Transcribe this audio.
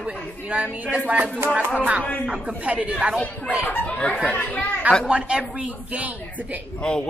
Win. You know what I mean? That's what I do when I come out. I'm competitive. I don't play. Okay. I've won every game today. Oh.